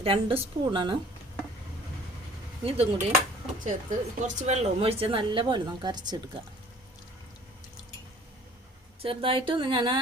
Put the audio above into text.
2 സ്പൂണാണ്. ഇനി ഇതും കൂടി ചേർത്ത് കുറച്ച് വെള്ളവും ഒഴിച്ച് നല്ല പോലെ നമുക്ക് അരച്ചെടുക്കാം. ചെറുതായിട്ടൊന്ന് ഞാൻ